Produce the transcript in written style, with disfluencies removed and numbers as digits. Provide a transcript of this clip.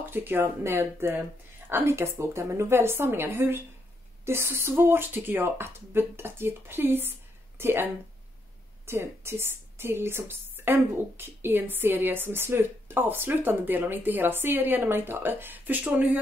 Tycker jag med Annikas bok, det här med novellsamlingen. Hur det är så svårt tycker jag att ge ett pris till liksom en bok i en serie som är avslutande delen och inte hela serien. När man inte har, förstår ni hur